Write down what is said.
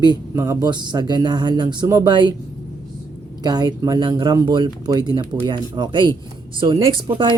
Mga boss, sa ganahan lang sumabay, kahit malang rumble, pwede na po yan. Okay. So next po tayo.